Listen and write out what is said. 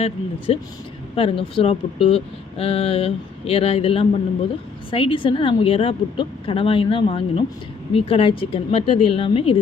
இருந்துச்சு. பாருங்கள், சுறா புட்டு, எறா இதெல்லாம் பண்ணும்போது சைடிஷ்னால் நம்ம எறா புட்டும் கடவாயும் தான் வாங்கினோம். கடாய் சிக்கன் மற்றது எல்லாமே. இது.